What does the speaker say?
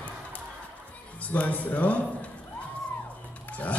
수고하셨어요. 자.